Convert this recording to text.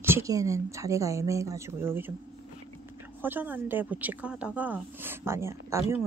붙이기에는 자리가 애매해가지고 여기 좀 허전한데 붙일까 하다가 아니야, 남용을.